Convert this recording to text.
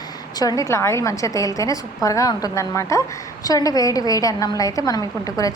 చూడండి, ఇట్లా ఆయిల్ మంచిగా తేలితేనే సూపర్గా ఉంటుందన్నమాట. చూడండి, వేడి వేడి అన్నంలో అయితే మనం ఈ పుంటికూర.